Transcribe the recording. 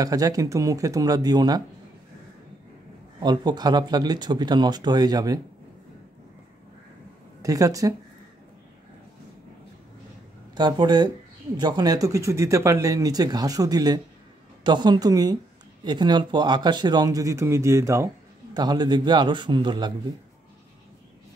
দেখা যায়, কিন্তু মুখে তোমরা দিও না, অল্প খারাপ লাগলে ছবিটা নষ্ট হয়ে যাবে। ঠিক আছে? তারপরে যখন এত কিছু দিতে পারলে, নিচে ঘাসও দিলে, তখন তুমি এখানে অল্প আকাশের রং যদি তুমি দিয়ে দাও, তাহলে দেখবে আরও সুন্দর লাগবে।